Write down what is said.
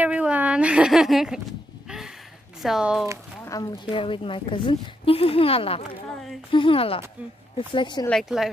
Everyone. So I'm here with my cousin. Ngala. Ngala. Reflection like.